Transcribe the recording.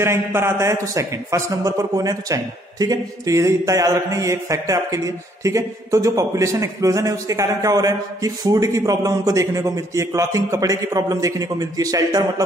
Rank पर आता है? तो second. First number पर कौन है? तो चाइना, ठीक है। तो ये इतना याद रखना, ये एक फैक्ट है आपके लिए, ठीक है। तो जो पॉपुलेशन एक्सप्लोजन है उसके कारण क्या हो रहा है कि फूड की प्रॉब्लम उनको देखने को मिलती है, क्लॉथिंग कपड़े की प्रॉब्लम देखने को मिलती है, शेल्टर मतलब।